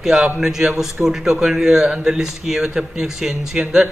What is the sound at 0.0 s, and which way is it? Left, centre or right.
Speech, centre.